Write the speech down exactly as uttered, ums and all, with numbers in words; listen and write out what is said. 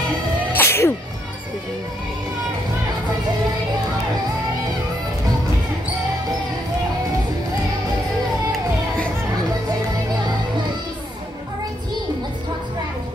Excuse me. All right, team, let's talk strategy.